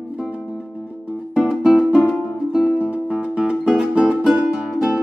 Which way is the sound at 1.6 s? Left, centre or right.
Centre.